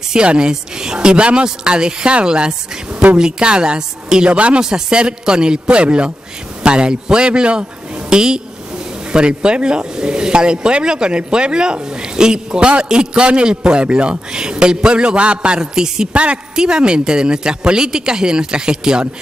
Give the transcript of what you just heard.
Elecciones y vamos a dejarlas publicadas y lo vamos a hacer con el pueblo, para el pueblo y por el pueblo, para el pueblo, con el pueblo y con el pueblo. El pueblo va a participar activamente de nuestras políticas y de nuestra gestión.